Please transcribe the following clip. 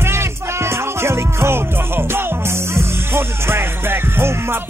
Kelly called the hoe. Called the trash back, hold my.